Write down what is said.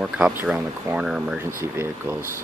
More cops around the corner, emergency vehicles.